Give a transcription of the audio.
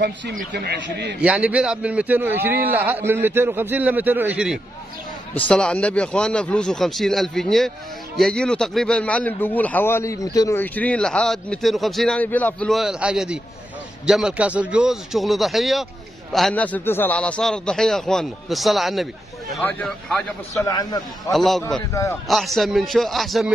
50 220. يعني بيلعب من 220 من 250 ل 220. بالصلاة على النبي يا اخواننا، فلوسه 50,000 جنيه، يجي له تقريبا المعلم بيقول حوالي 220 لحد 250، يعني بيلعب في الحاجة دي. جمل كاسر جوز، شغل ضحية. الناس اللي بتسأل على أسعار الضحية يا اخواننا، بالصلاة على النبي. حاجة بالصلاة على النبي. الله أكبر. أحسن من شو أحسن من.